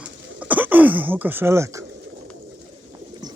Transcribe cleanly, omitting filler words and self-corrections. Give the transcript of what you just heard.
O kaszelek.